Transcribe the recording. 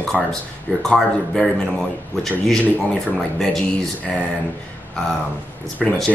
Carbs. Your carbs are very minimal, which are usually only from like veggies, and that's pretty much it.